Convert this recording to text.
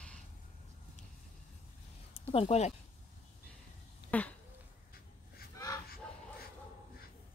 Nó còn quay lại.